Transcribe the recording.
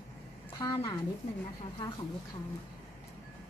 ผ้าหนานิดนึงนะคะ ผ้าของลูกค้า